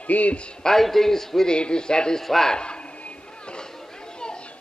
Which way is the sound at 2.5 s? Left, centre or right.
Left.